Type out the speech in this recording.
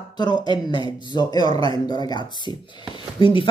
4,5, è orrendo ragazzi. Quindi.